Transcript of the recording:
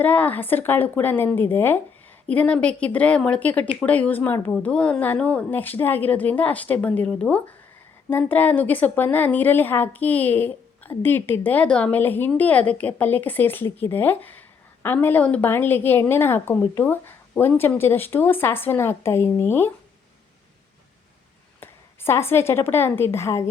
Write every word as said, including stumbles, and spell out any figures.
ಹಸಿರು ಕಾಳು ಕೂಡ ನೆಂದಿದೆ. ಇದನ್ನು ಬೇಕಿದ್ದರೆ ಮೊಳಕೆ ಕಟ್ಟಿ ಕೂಡ ಯೂಸ್ ಮಾಡ್ಬೋದು. ನಾನು ನೆಕ್ಸ್ಟ್ ಡೇ ಆಗಿರೋದ್ರಿಂದ ಅಷ್ಟೇ ಬಂದಿರೋದು. ನಂತರ ನುಗ್ಗೆ ಸೊಪ್ಪನ್ನು ನೀರಲ್ಲಿ ಹಾಕಿ ಅದ್ದಿ ಇಟ್ಟಿದ್ದೆ, ಅದು ಆಮೇಲೆ ಹಿಂಡಿ ಅದಕ್ಕೆ ಪಲ್ಯಕ್ಕೆ ಸೇರಿಸಲಿಕ್ಕಿದೆ. ಆಮೇಲೆ ಒಂದು ಬಾಣಲಿಗೆ ಎಣ್ಣೆನ ಹಾಕ್ಕೊಂಬಿಟ್ಟು ಒಂದು ಚಮಚದಷ್ಟು ಸಾಸಿವೆನ ಹಾಕ್ತಾಯಿದ್ದೀನಿ. ಸಾಸಿವೆ ಚಟಪಟ ಅಂತಿದ್ದ ಹಾಗೆ.